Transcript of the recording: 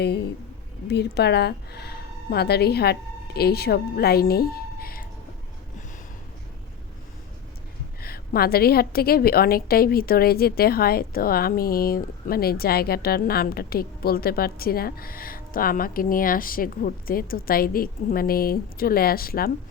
এই বীরপাড়া, মাদারিহাট এইসব লাইনেই। মাদারিহাট থেকে অনেকটাই ভিতরে যেতে হয়, তো আমি মানে জায়গাটার নামটা ঠিক বলতে পারছি না। তো আমাকে নিয়ে আসছে ঘুরতে, তো তাই দিক মানে চলে আসলাম।